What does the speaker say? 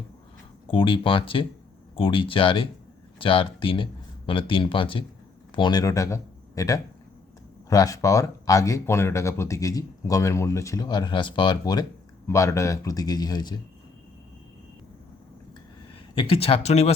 20 পাঁচে, 20 চারে, 4 তিনে, মানে 3 পাঁচে 15 টাকা। এটা হ্রাস পাওয়ার আগে 15 টাকা প্রতি কেজি গমের মূল্য ছিল, আর হ্রাস পাওয়ার পরে 12 টাকা প্রতি কেজি হয়েছে। একটি ছাত্রনিবাস।